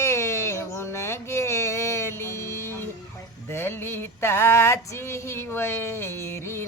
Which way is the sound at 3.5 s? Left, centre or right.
Left.